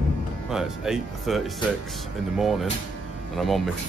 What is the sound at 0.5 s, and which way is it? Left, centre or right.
Speech, centre.